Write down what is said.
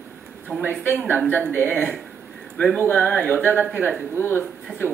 정말 생 남잔데 외모가 여자 같아가지고 사실.